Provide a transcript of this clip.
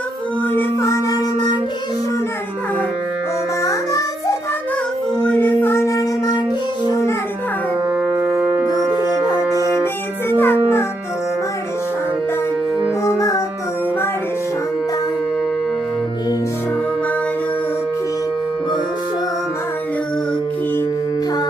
ফুল ফলার মাটি সোনার ধান, ও মা গাছে থাকা ফুল ফলার মাটি সোনার ধান। দুধে ভাতে বেঁচে থাক মা তোমার সন্তান, ও মা তোমার সন্তান। এসো মা লক্ষ্মী, বসো মা লক্ষ্মী।